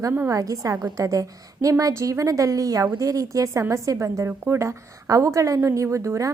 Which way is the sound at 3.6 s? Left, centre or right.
Right.